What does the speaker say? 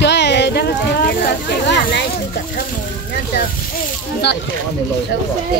Trời, đang.